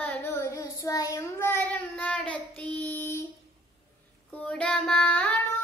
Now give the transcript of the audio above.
അവളൊരു സ്വയംവരം നടത്തി. കുടമാളൂർ.